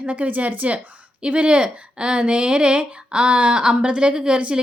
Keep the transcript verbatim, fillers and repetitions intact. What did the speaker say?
എന്നൊക്കെ വിചാരിച്ച് ഇവർ നേരെ അമ്പലത്തിലേക്ക് കയറി.